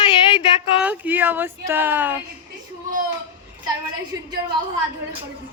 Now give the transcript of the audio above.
এই দেখো কি অবস্থা। শুভ, তারপরে সূর্যর বাবা ধরে করে।